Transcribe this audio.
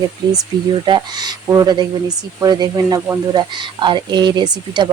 Please ভিডিওটা পুরোটা দেখবেন, স্কিপ করে দেখবেন না বন্ধুরা। আর এই রেসিপিটা।